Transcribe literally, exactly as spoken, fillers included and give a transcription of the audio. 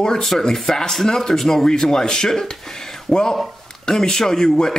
It's certainly fast enough. There's no reason why it shouldn't. Well, let me show you what